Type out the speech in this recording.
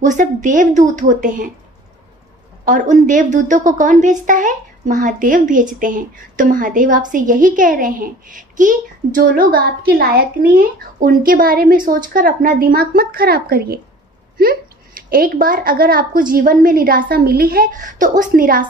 वो सब देवदूत होते हैं। और उन देवदूतों को कौन भेजता है? महादेव भेजते हैं। तो महादेव आपसे यही कह रहे हैं कि जो लोग आपके लायक नहीं हैं उनके बारे में सोचकर अपना दिमाग मत खराब करिए। एक बार अगर आपको जीवन में निराशा मिली है तो उस निराशा